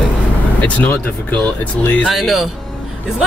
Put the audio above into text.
It's not difficult, it's lazy. I know. It's not.